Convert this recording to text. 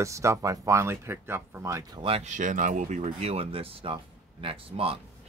This stuff I finally picked up for my collection. I will be reviewing this stuff next month.